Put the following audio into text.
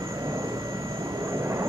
(no speech)